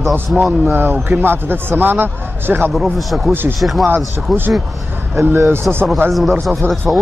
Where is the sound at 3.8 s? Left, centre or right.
Right.